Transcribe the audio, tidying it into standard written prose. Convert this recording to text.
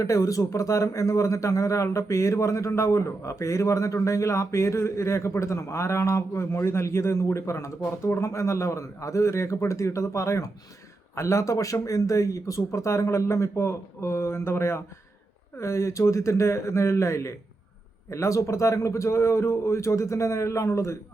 ഒരു സൂപ്പർ താരം എന്ന് പറഞ്ഞിട്ട് അങ്ങനെ ഒരാളുടെ പേര് പറഞ്ഞിട്ടുണ്ടാവുമല്ലോ. ആ പേര് പറഞ്ഞിട്ടുണ്ടെങ്കിൽ ആ പേര് രേഖപ്പെടുത്തണം. ആരാണ് ആ മൊഴി നൽകിയത് എന്ന് കൂടി പറയണം. അത് പുറത്തു വിടണം എന്നല്ല പറഞ്ഞത്, അത് രേഖപ്പെടുത്തിയിട്ടത് പറയണം. അല്ലാത്ത പക്ഷം എന്ത്, ഇപ്പോൾ സൂപ്പർ താരങ്ങളെല്ലാം ഇപ്പോൾ എന്താ പറയുക, ചോദ്യത്തിന്റെ നിഴലിലായില്ലേ? എല്ലാ സൂപ്പർ താരങ്ങളും ഇപ്പോൾ ഒരു ചോദ്യത്തിന്റെ നിഴലിലാണുള്ളത്.